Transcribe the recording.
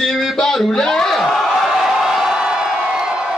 E barulho aí.